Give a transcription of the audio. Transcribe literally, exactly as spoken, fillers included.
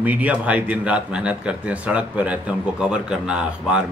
Media भाई दिन रात मेहनत करते हैं, सड़क पर रहते हैं, उनको कवर करना, अखबार।